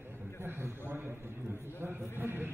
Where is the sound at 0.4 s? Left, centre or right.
Right.